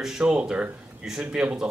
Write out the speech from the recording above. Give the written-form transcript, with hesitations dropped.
Shoulder, you should be able to